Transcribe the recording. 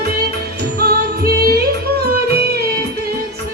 আঁখি করিতেছে।